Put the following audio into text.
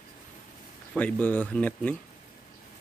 Fiber net ni.